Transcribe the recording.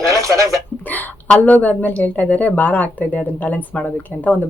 ಅಲ್ಲೋಗಾದ್ಮೇಲೆ ಹೇಳ್ತಾ ಇದ್ದಾರೆ ಭಾರ ಆಗ್ತಾ ಇದೆ ಅದನ್ನ ಬ್ಯಾಲೆನ್ಸ್ ಮಾಡೋದಕ್ಕೆ ಅಂತ ಒಂದು.